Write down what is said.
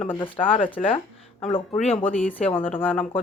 நம்ம இந்த ஸ்டார் அச்சில் நம்மளுக்கு புழியும் போது ஈஸியாக வந்துடுங்க. நம்ம.